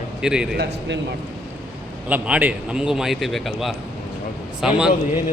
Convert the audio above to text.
ಇರಿ ಇರಿ. ಎಕ್ಸ್ಪ್ಲೇನ್ ಮಾಡ್ತೀನಿ. ಅಲ್ಲ, ಮಾಡಿ, ನಮಗೂ ಮಾಹಿತಿ ಬೇಕಲ್ವಾ? ಸಾಮಾನು. ಏನು?